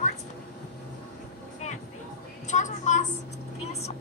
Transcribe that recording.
Can't be. Charizard Glass, Venusaur.